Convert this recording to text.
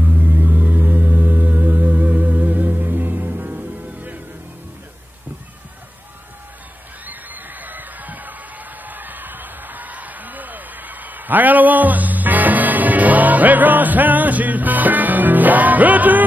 I got a woman way across town, she's good to